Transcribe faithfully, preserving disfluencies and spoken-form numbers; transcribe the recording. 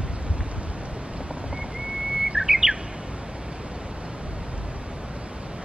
(no speech)